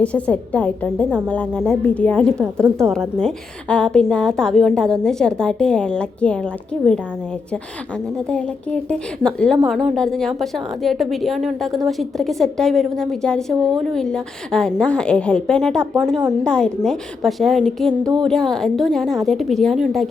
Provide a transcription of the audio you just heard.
സെറ്റായിട്ടുണ്ട്. നമ്മളങ്ങനെ ബിരിയാണി പാത്രം തുറന്ന് പിന്നെ ആ തവി കൊണ്ട് അതൊന്ന് ചെറുതായിട്ട് ഇളക്കി ഇളക്കി വിടാമെന്ന് വെച്ച്. അങ്ങനെ അത് ഇളക്കിയിട്ട് നല്ല മണം ഉണ്ടായിരുന്നു. ഞാൻ പക്ഷേ ആദ്യമായിട്ട് ബിരിയാണി ഉണ്ടാക്കുന്നു, പക്ഷേ ഇത്രയ്ക്ക് സെറ്റായി വരുമെന്ന് ഞാൻ വിചാരിച്ച പോലും ഇല്ല. എന്നെ ഹെൽപ്പ് ചെയ്യാനായിട്ട് അപ്പോണനും ഉണ്ടായിരുന്നേ. പക്ഷേ എനിക്ക് എന്തോ ഞാൻ ആദ്യമായിട്ട് ബിരിയാണി ഉണ്ടാക്കി.